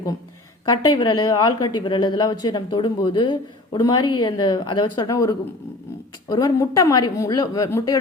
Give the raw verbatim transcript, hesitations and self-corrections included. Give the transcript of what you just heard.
இருக்கும். கட்டை விரல், ஆள்காட்டி விரல் இதெல்லாம் வச்சு நம்ம தொடும்போது ஒரு மாதிரி அந்த அதை வச்சு தொட்டா ஒரு ஒரு மாதிரி முட்டை மாதிரி உள்ள முட்டையோட.